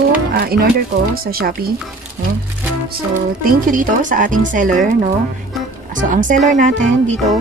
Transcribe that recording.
In-order ko sa Shopee, no? So, thank you dito sa ating seller, no? So, ang seller natin dito.